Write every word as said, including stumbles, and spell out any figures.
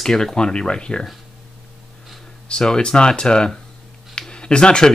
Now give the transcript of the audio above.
Scalar quantity right here. So it's not, uh, it's not trivial.